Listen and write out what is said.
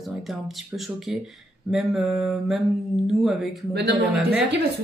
Elles ont été un petit peu choquées, même nous avec mon père et ma mère. Parce que